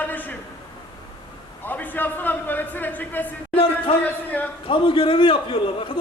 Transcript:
Kardeşim. Abi şey yapsana, müdahale etsene, çekmesin. Bunlar Gelsin ya. Kamu görevi yapıyorlar arkadaşlar.